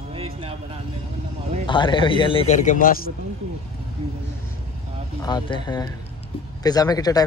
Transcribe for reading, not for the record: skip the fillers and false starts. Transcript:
आ रहे हैं भैया लेकर के, मस्त आते हैं। पिज़्ज़ा में कितना टाइम?